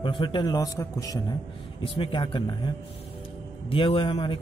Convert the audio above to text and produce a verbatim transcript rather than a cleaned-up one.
Profit and loss का question है। इसमें क्या करना है, दिया हुआ है हमारे।